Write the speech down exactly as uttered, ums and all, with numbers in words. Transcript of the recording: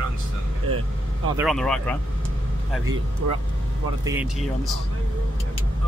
Yeah. Oh, they're on the right, Graham. Over here. We're up right at the end here on this.